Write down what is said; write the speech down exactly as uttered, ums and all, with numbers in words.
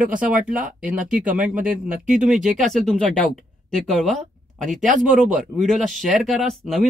कसा वाटला हे नक्की कमेंटमध्ये नक्की तुम्ही जे काय असेल तुमचा डाऊट ते कळवा आणि त्याचबरोबर व्हिडिओला शेअर करा. नवीन.